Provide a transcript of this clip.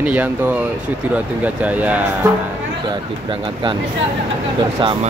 Ini ya untuk Sudiro Tunggajaya sudah diberangkatkan bersama.